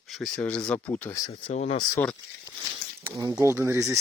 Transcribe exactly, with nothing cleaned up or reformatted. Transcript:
Щось я вже запутався. Це у нас сорт Golden Resistance.